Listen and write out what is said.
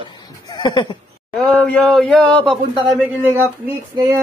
Yo, yo, yo! Papunta kami kay Kap Mix ngayon.